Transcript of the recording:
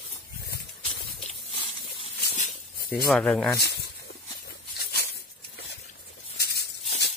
Chỉ vào rừng ăn.